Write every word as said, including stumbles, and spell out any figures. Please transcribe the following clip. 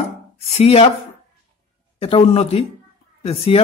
C F এটা উন্নতি, C.